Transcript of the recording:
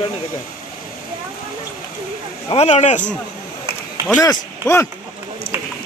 Come on, Ernest. Ernest, come on.